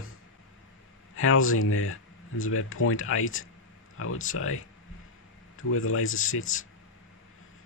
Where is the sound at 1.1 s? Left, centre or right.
Left.